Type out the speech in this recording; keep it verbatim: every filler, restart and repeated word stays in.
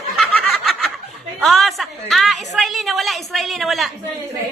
Oh, sa, ah, Israeli na wala, Israeli na wala.